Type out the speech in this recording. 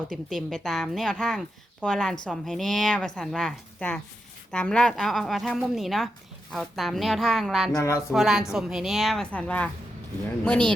เต็มๆไปตามแนวทางพอลานซ่อมให้แน่ว่าซั่นว่าจ้าตามลาเอาทางมุมนี้เนาะเอาตามแนวทางลาน นั่นละสูตร พอลานสมให้แน่ว่าซั่นว่า มื้อนี้